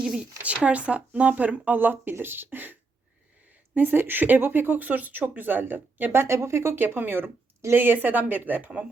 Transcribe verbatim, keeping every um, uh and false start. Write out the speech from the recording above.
Gibi çıkarsa ne yaparım Allah bilir. Neyse, şu EBOB EKOK sorusu çok güzeldi. Ya ben EBOB EKOK yapamıyorum. L G S'den beri de yapamam.